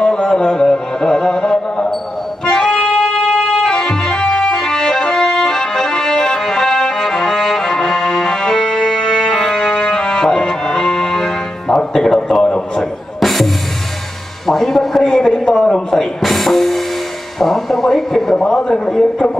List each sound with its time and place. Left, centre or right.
0.0 s music: left
2.9 s music: centre
3.6 s music: centre
4.1 s music: left
4.8 s accordion: left
10.0 s music: centre
13.2 s music: centre
15.0 s a sound: centre
16.2 s music: centre
17.4 s a sound: centre
18.5 s a man's voice: left